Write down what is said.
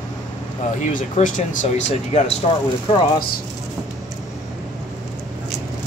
He was a Christian, so he said you got to start with a cross.